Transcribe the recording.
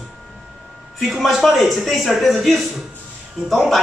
Ficam mais parelhos. Você tem certeza disso? Então tá.